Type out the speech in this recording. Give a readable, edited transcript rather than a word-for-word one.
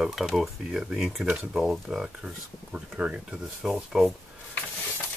both the incandescent bulb, because we're comparing it to this Philips bulb.